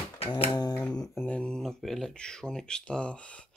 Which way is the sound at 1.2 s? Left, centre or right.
Left.